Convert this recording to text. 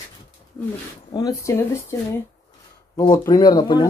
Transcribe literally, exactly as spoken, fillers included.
Он от стены до стены. Ну вот примерно понимаю.